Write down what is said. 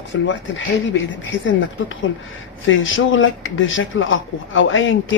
في الوقت الحالي بحيث انك تدخل في شغلك بشكل أقوى أو ايا كان.